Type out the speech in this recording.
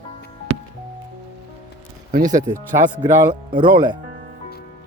No niestety, czas gra rolę.